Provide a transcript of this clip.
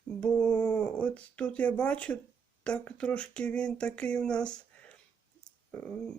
Бо от тут я бачу, так трошки він такий у нас.